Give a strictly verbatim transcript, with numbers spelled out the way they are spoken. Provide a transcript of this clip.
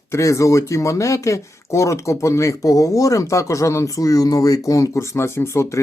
Три золоті монети. Коротко по них поговоримо. Також анонсую новий конкурс на сімсот тридцять.